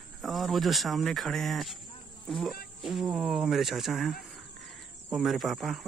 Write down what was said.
और वो जो सामने खड़े हैं वो मेरे चाचा हैं, वो मेरे पापा।